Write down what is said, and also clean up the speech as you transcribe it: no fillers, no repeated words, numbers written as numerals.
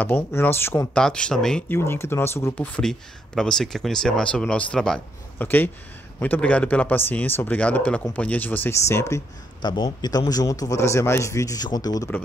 Bom? Os nossos contatos também e o link do nosso grupo Free para você que quer conhecer mais sobre o nosso trabalho, ok? Muito obrigado pela paciência, obrigado pela companhia de vocês sempre, tá bom? E tamo junto, vou trazer mais vídeos de conteúdo para